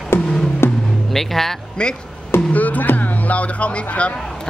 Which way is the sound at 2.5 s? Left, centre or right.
Left.